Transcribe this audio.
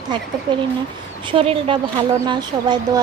থাকতে পারি না, শরীরটা ভালো না, সবাই দোয়া।